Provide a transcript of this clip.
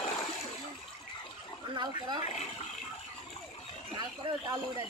নাল করো, নাল করো, তাহলে।